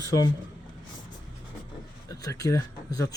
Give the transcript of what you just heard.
Są takie.